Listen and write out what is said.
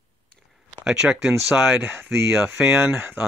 I checked inside the fan.